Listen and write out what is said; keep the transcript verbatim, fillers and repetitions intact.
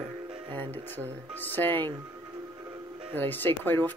And it's a saying that I say quite often.